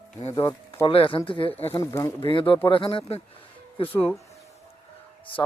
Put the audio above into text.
ভেঙে দেওয়ার ফলে এখান থেকে এখানে ভেঙে দেওয়ার পর এখানে আপনি কিছু।